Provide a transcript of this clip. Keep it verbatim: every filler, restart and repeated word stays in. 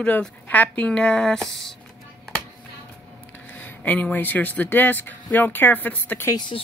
Of happiness. Anyways, here's the disc. We don't care if it's the case is